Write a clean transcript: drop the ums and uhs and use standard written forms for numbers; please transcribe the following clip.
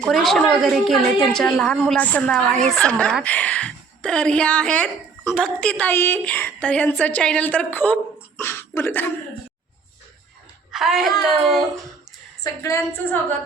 Decoration वगैरे केले. त्यांच्या लहान मुलाचं नाव आहे सम्राट. तर ह्या आहेत भक्तीताई. तर ह्यांचं चॅनल तर खूप. हाय, हॅलो. सगळ्यांचं स्वागत.